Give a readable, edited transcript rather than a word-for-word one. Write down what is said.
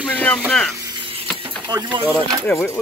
Many of them now? Oh, you want to look at that? Yeah, we